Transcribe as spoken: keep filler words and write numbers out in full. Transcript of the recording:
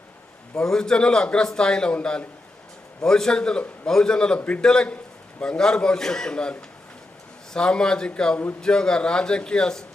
బహుజనులు అగ్రస్థాయిలో ఉండాలి. భవిష్యత్తులో బహుజనుల బిడ్డలకి బంగారు భవిష్యత్తు ఉండాలి. సామాజిక, ఉద్యోగ, రాజకీయ.